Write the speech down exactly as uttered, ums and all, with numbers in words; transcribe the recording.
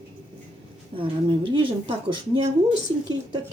Зараз ми вріжемо. Також м'ягусінький такий.